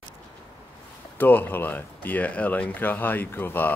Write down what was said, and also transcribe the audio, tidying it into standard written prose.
Tohle je Elenka Hájková.